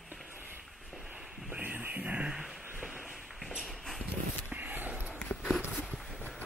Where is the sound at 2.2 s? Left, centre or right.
Centre.